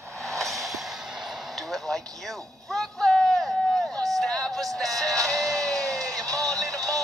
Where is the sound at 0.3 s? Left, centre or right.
Centre.